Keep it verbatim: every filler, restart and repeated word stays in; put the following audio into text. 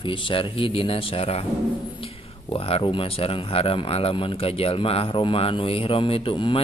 Fi syarhi dina syarah. Wa haruma sareng haram alaman kajalma ahroma anu ihram itu.